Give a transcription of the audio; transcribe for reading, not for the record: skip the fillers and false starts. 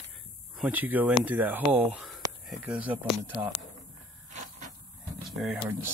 Once you go in through that hole, it goes up on the top. It's very hard to